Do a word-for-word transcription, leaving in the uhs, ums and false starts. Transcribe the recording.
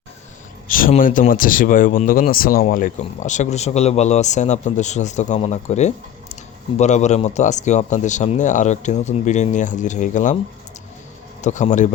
সম্মানিত মাছ চাষি ভাই ও বন্ধুগণ, আসসালামু আলাইকুম। আশা করি সকলে ভালো আছেন। আপনাদের সুস্বাস্থ্য কামনা করে বরাবরের মতো আজকেও আপনাদের সামনে আরও একটি নতুন ভিডিও নিয়ে হাজির হয়ে গেলাম। তো খামারি।